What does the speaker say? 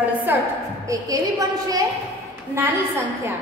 67 એ કેવી બનશે? નાની સંખ્યા.